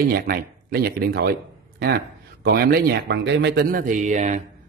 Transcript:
Nhạc này, lấy nhạc từ điện thoại ha. Còn em lấy nhạc bằng cái máy tính thì.